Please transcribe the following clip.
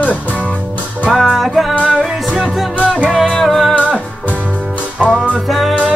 破壊し続ける。